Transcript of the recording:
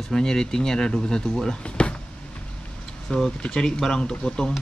Sebenarnya ratingnya adalah 21 volt lah. So kita cari barang untuk potong.